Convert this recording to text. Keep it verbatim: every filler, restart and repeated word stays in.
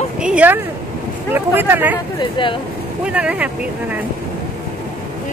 Iya. Lah kuwi tenan. Kuwi tenan happy tenan.